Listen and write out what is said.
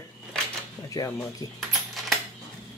Watch out, monkey.